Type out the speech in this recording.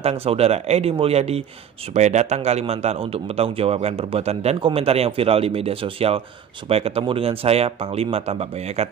Saudara Edi Mulyadi supaya datang Kalimantan untuk mempertanggungjawabkan perbuatan dan komentar yang viral di media sosial, supaya ketemu dengan saya, Panglima Tambak Bayakat.